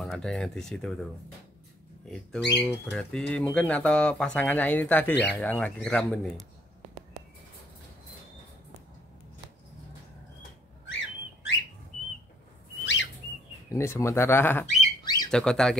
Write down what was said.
Ada yang di situ tuh. Itu berarti mungkin atau pasangannya ini tadi ya yang lagi ngeram ini. Ini sementara cokotal.